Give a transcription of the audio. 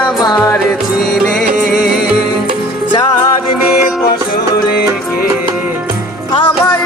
আমার চিনে? চাঁদনি পশরে কে আমায়।